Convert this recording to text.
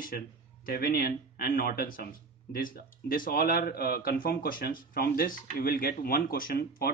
Thevenin and Norton sums. This all are confirmed questions. From this you will get one question for